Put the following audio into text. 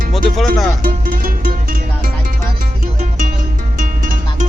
মধ্যে পড়ে না?